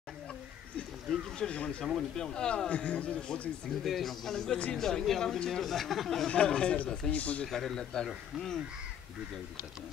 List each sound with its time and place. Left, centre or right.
1.1 s a sound: centre
1.4 s a man's voice: left
2.7 s a man's voice: left
3.8 s speech: centre
6.2 s a man's voice: centre
7.4 s speech: centre